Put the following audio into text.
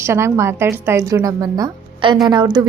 ಚೆನ್ನಾಗಿ ಮಾತಾಡಿಸ್ತಾ ಇದ್ರು ನಮ್ಮನ್ನು. ನಾನು ಅವ್ರದ್ದು.